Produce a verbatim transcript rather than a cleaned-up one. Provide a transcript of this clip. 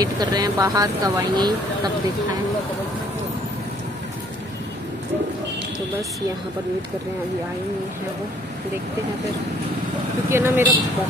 Wait कर रहे हैं बाहर, कब आएंगे तब दिखाएं। तो बस यहाँ पर वेट कर रहे हैं, अभी आई नहीं है वो, देखते हैं फिर, क्योंकि है ना मेरा।